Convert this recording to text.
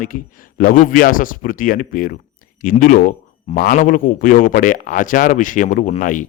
లఘువ్యాస స్మృతి అని పేరు. ఇందులో మానవులకు ఉపయోగపడే ఆచార విషయములు ఉన్నాయి.